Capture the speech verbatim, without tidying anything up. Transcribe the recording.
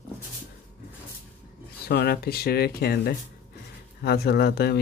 Sonra pişirirken de hazırladığım.